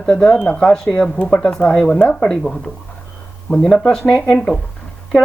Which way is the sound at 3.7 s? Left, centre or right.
Centre.